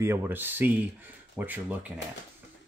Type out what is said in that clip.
Be able to see what you're looking at.